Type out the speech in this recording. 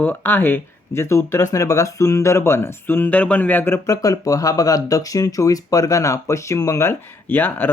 आहे? ज्याचं उत्तर असणार आहे बघा सुंदरबन. सुंदरबन व्याघ्र प्रकल्प हा बघा दक्षिण 24 परगणा, पश्चिम बंगाल या.